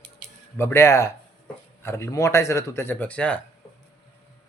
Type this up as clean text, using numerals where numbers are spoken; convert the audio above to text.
बबड्या, अरे मोठा आहेस रे तू त्याच्यापेक्षा.